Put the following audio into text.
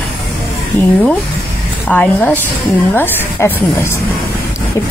U, I inverse, U inverse, F inverse.